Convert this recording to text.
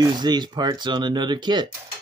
Use these parts on another kit.